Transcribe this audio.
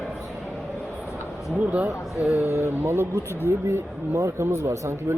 Burada Malaguti diye bir markamız var. Sanki böyle